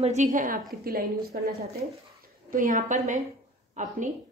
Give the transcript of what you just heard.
मर्जी है आप कितनी लाइन यूज़ करना चाहते हैं। तो यहाँ पर मैं अपनी